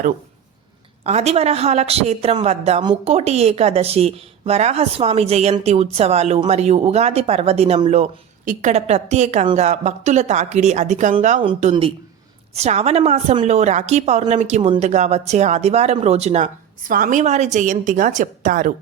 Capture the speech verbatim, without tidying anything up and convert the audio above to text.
ఆదివరాహాల క్షేత్రం వద్ద ముక్కోటి ఏకాదశి, వరాహస్వామి జయంతి ఉత్సవాలు మరియు ఉగాది పర్వదినంలో ఇక్కడ ప్రత్యేకంగా భక్తుల తాకిడి అధికంగా ఉంటుంది. శ్రావణ మాసంలో రాఖీ పౌర్ణమికి ముందుగా వచ్చే ఆదివారం రోజున స్వామివారి జయంతిగా చెప్తారు.